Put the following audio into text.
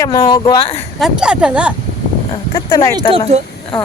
ಅಮ್ಮ, ಹೋಗುವ. ಕತ್ಲಾತಲ್ಲ. ಕತ್ತಲಾಯ್ತಲ್ಲ. ಇಷ್ಟೊತ್ತು.